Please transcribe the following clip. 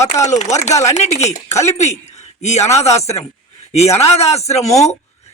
మతాలు, వర్గాలు అన్నిటికీ కలిపి ఈ అనాథాశ్రమము.